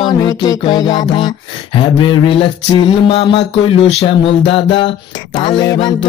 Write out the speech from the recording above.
অনেকে কয় গাধা। হ্যাঁ রিল্যাক্স চিল মামা কইলো শ্যামল দাদা, তালেবান।